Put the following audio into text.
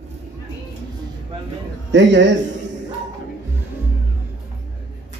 Ella es.